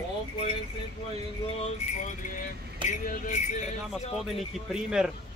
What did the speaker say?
Pred nama spomenik i primer.